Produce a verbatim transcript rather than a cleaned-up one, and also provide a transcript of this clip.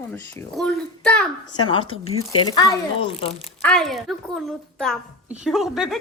Konuşuyor. Konuttan. Sen artık büyük delikanlı Hayır. oldun. Hayır. Konuttan. Yok, bebek.